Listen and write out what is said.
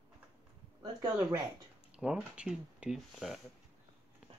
Let's go to red. Why would you do that?